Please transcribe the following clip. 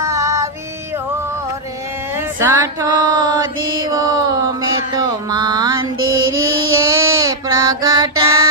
રે. છઠ્ઠો દીવો મેં તો મંદિરીએ પ્રગટા.